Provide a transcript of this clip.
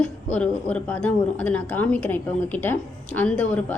ஒரு பதம் வரும். அதை நான் காமிக்கிறேன் இப்போ உங்ககிட்ட. அந்த ஒரு.